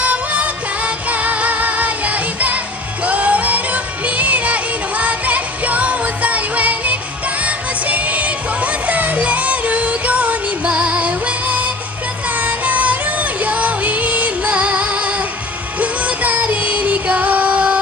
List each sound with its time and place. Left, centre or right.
0.0 s music: right